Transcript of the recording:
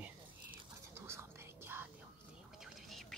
Astea două sunt împerecheate, uite, uite, uite, uite.